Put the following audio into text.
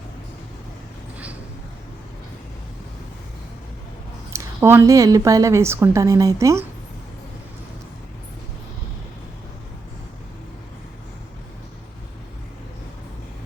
Only ఎల్లిపాయలే వేసుకుంటా నేనైతే.